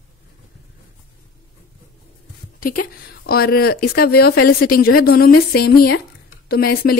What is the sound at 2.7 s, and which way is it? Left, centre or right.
Speech, left.